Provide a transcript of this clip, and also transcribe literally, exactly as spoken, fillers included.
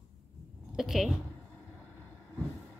Okay.